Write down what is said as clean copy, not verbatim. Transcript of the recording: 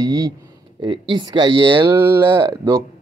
Peyi Israël. Donk.